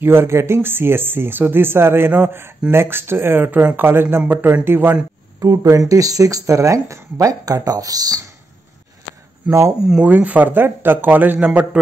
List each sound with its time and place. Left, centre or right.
0.0 s speech: right
5.4 s speech: right
9.5 s speech: right